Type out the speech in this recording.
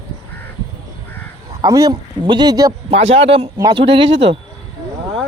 আমি যে বুঝি যে 5,000 মাছ উঠে গেছি তো।